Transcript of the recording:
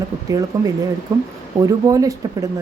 കുട്ടികൾക്കും വലിയവർക്കും ഒരുപോലെ ഇഷ്ടപ്പെടുന്ന.